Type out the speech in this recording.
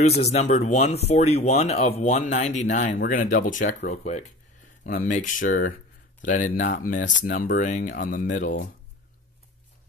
Is numbered 141 of 199. We're going to double check real quick. I want to make sure that I did not miss numbering on the middle.